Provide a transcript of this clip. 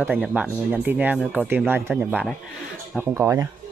Tại Nhật Bản nhắn tin cho em yêu cầu tìm loa sản xuất Nhật Bản đấy, nó không có nhá.